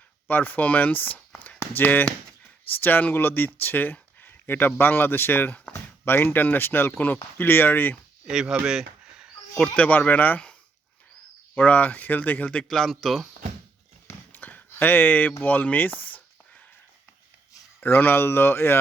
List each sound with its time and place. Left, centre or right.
0.3 s speech: left
8.3 s speech: centre
9.7 s speech: left
11.5 s speech: left; by 13.2 s centre
14.1 s a sound: left
15.4 s speech: left
16.0 s a sound: left
17.7 s speech: left